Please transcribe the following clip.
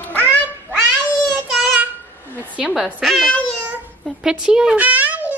Simba, Simba. Petinho aí.